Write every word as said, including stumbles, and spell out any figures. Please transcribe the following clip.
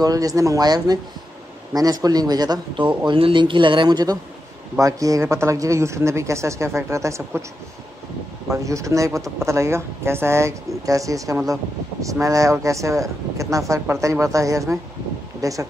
और जिसने मंगवाया उसने, मैंने इसको लिंक भेजा था, तो ओरिजिनल लिंक ही लग रहा है मुझे तो। बाकी अगर पता लग जाएगा यूज़ करने पे कैसा इसका इफेक्ट रहता है सब कुछ, बाकी यूज़ करने पे पता, पता लगेगा कैसा है, कैसे इसका मतलब स्मेल है और कैसे कितना फ़र्क पड़ता नहीं पड़ता है हेयर्स में, देख सकते।